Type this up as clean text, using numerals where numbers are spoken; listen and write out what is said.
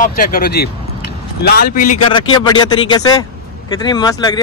आप चेक करो जी, लाल पीली कर रखी है बढ़िया तरीके से, कितनी मस्त लग रही है।